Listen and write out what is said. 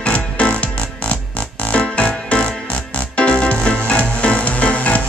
(no speech)